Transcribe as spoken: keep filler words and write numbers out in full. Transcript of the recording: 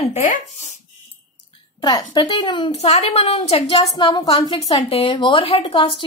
అంటే ప్రతిసారి మనం చెక్ చేస్తున్నాము కాన్ఫ్లిక్ట్స్ అంటే over head cost.